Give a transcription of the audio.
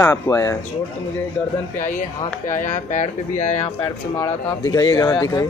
आपको आया है? चोट तो मुझे गर्दन पे आई है, हाथ पे आया है, पैर पे भी आया है, यहाँ पैर पे मारा था। दिखाइएगा, हाथ दिखाइए।